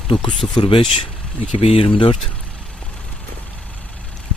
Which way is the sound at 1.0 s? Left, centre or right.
Centre.